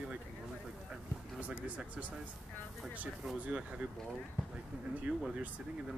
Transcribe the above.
Like moment, like there was like this exercise, like she throws you a heavy ball like at you while you're sitting, and then.